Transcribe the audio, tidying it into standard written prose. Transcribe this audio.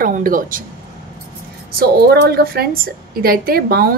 రౌండ్గా వచ్చింది. సో ఓవరాల్గా ఫ్రెండ్స్ ఇదైతే బాగుంది.